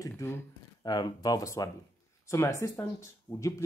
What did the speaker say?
To do vulvar swabbing. So my assistant, would you please